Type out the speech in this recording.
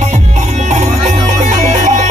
(no speech)